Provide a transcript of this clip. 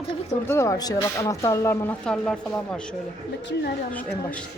Burada da var bir şeyler. Bak anahtarlar, manahtarlar falan var şöyle. Bakayım nerede anahtar? En başta.